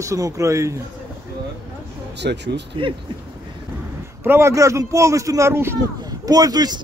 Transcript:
На Украине. Сочувствуют. Права граждан полностью нарушены. Пользуясь.